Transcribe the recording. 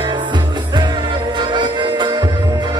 Es usted.